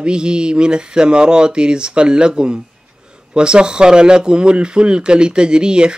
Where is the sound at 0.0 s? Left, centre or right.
Right.